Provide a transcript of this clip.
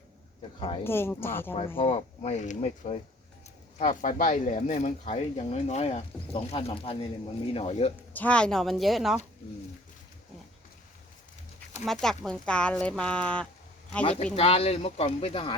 จะขาย เกรงใจ มาก ทำไม ไปเพราะว่าไม่เคย ถ้าไปใบแหลมเนี่ยมันขายอย่างน้อยๆอ่ะ2,000 3,000เนี่ยมันมีหน่อเยอะ ใช่หน่อมันเยอะเนาะ อืม มาจากเมืองการเลยมาให้ มายายปิน จากการเลยเมื่อก่อนผมเป็นทหาร